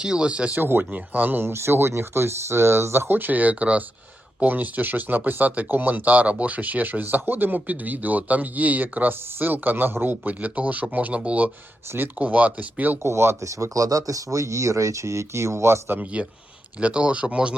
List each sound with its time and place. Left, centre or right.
0.0 s speech: centre
0.6 s speech: right
11.9 s speech: right
13.0 s speech: right
16.8 s speech: centre